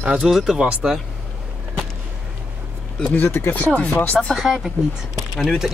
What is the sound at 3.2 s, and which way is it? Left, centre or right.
Speech, left.